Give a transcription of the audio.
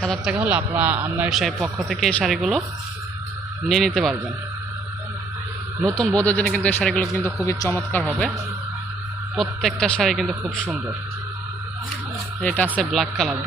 1000 টাকা হলে আপনারা আন্নার শাড়ির পক্ষ থেকে এই শাড়িগুলো নিয়ে নিতে পারবেন। নতুন বউদের জন্য কিন্তু এই শাড়িগুলো কিন্তু খুবই চমৎকার হবে। প্রত্যেকটা শাড়ি কিন্তু খুব সুন্দর। এটা আছে ব্ল্যাক কালার।